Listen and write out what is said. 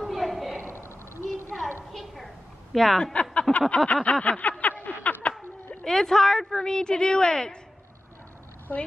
You need to kick her. Yeah. It's hard for me to do it.